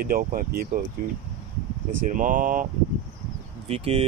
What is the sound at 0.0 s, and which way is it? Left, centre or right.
Speech, right.